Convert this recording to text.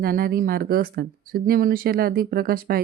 जाणारी मार्ग असतात. सुज्ञ मनुष्याला अधिक प्रकाश पाहिजे.